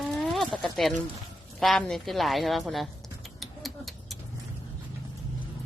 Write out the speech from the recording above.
ตั๊กแตนฟาร์มนี่คือหลายใช่ไหมคุณนะ